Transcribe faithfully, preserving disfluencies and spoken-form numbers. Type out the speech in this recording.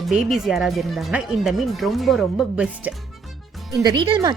Babies யாராவது இருந்தாங்கன்னா இந்த மீன் ரொம்ப ரொம்ப பெஸ்ட். இந்த ரீடல்.